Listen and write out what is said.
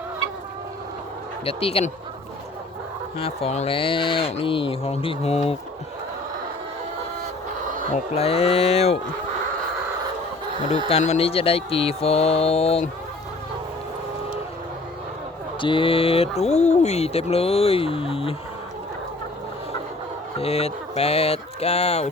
อย่าตีกัน ห้าฟองแล้ว นี่ฟองที่หก หกแล้ว มาดูกันวันนี้จะได้กี่ฟอง เจ็ด อุ้ย เต็มเลย เจ็ด แปด เก้า